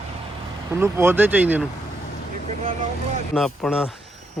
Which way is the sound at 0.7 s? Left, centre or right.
Centre.